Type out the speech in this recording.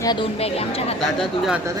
ह्या दोन बॅग आमच्या हातात. दादा, तुझ्या हातात.